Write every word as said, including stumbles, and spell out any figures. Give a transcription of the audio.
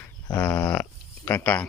เอ่อกลาง